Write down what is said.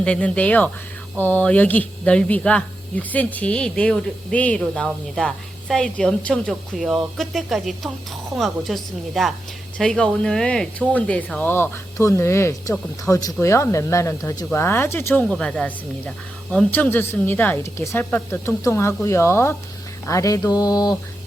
됐는데요. 여기 넓이가 6cm 내외로 나옵니다. 사이즈 엄청 좋고요. 끝에까지 통통하고 좋습니다. 저희가 오늘 좋은 데서 돈을 조금 더 주고요. 몇만 원 더 주고 아주 좋은 거 받아왔습니다. 엄청 좋습니다. 이렇게 살밥도 통통하고요. 아래도.